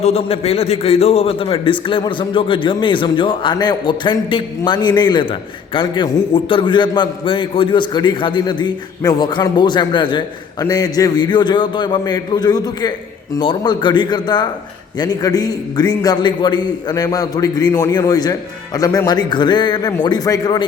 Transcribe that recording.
તો તમને પહેલેથી કહી દઉં, હવે તમે ડિસ્ક્લેમર સમજો કે ગમે એ સમજો, આને ઓથેન્ટિક માની નહીં લેતા, કારણ કે હું ઉત્તર ગુજરાતમાં મેં કોઈ દિવસ કઢી ખાધી નથી. મેં વખાણ બહુ સાંભળ્યા છે અને જે વિડીયો જોયો હતો એમાં મેં એટલું જોયું હતું કે નોર્મલ કઢી કરતાં યાની કઢી ગ્રીન ગાર્લિકવાળી અને એમાં થોડી ગ્રીન ઓનિયન હોય છે. એટલે મેં મારી ઘરે એને મોડિફાઈ કરવાની.